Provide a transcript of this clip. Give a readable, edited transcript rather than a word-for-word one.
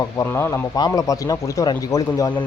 பார்க்க போகிறோம்னா, நம்ம ஃபார்மில் பார்த்தீங்கன்னா புதுசாக ஒரு 5 கோழி குஞ்சு வாங்கி.